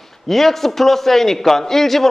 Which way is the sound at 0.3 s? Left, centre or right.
Centre.